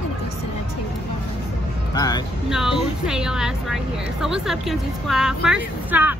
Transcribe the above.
I'm gonna go sit at a table by myself. All right. No, stay your ass right here. So what's up, Kenzie Squad? First stop.